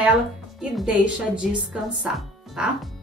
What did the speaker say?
E deixa descansar, tá?